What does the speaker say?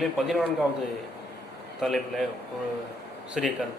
14வது தலைப்பில் ஒரு சிறிய கருத்து.